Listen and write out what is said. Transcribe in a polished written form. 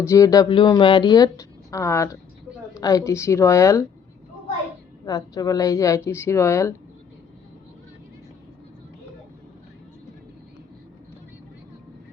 JW Marriott আর ITC royal. রাত্রেবেলা এই যে আইটিসি রয়্যাল।